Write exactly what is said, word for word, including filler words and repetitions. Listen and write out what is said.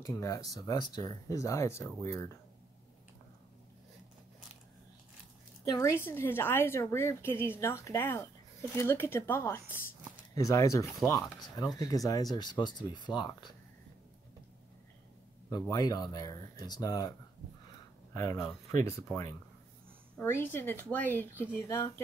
Looking at Sylvester, his eyes are weird. The reason his eyes are weird because he's knocked out. If you look at the bots. His eyes are flocked. I don't think his eyes are supposed to be flocked. The white on there is not, I don't know, pretty disappointing. The reason it's white is because he's knocked